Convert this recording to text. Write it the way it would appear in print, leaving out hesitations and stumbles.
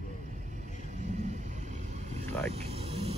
He's like